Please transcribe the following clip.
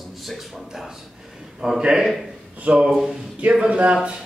6 1,000. Okay, so given that